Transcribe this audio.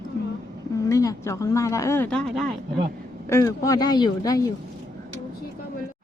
นี่ไงจอดข้างหน้าได้ เออ ได้ได้ เอาป่ะ เออพ่อได้อยู่ได้อยู่ ขี้ก็มัน